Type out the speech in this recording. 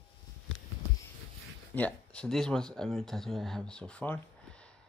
Yeah, so this was every tattoo I have so far.